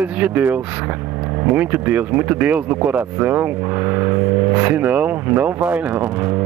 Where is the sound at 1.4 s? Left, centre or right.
Right.